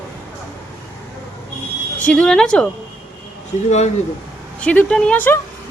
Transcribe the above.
সিঁদুর এনেছো? সিঁদুর হয়নি তো। সিঁদুরটা নিয়ে আসো।